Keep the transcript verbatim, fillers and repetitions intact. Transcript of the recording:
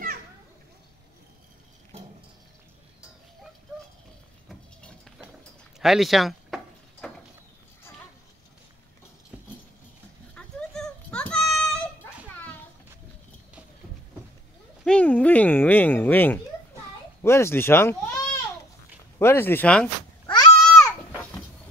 Hi, Lishang. Bye-bye. Wing, wing, wing, wing. Where is Lishang? Where is Lishang?